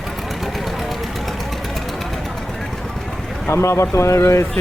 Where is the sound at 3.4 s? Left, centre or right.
Left.